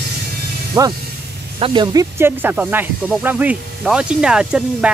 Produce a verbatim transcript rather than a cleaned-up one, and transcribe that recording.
Vâng, đặc điểm vi ai pi trên cái sản phẩm này của Mộc Lam Huy đó chính là chân bàn.